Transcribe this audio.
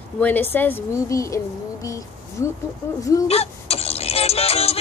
When it says Ruby and Ruby, Ruby, Ruby.